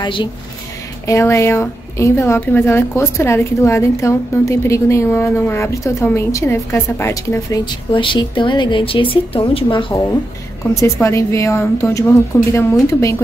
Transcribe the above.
Ela é, ó, envelope, mas ela é costurada aqui do lado, então não tem perigo nenhum, ela não abre totalmente, né? Fica essa parte aqui na frente. Eu achei tão elegante esse tom de marrom. Como vocês podem ver, ó, é um tom de marrom que combina muito bem com